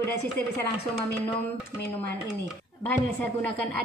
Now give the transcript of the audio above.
Dan sister bisa langsung meminum minuman ini. Bahan yang saya gunakan.